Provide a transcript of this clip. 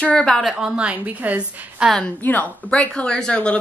Sure about it online because, you know, bright colors are a little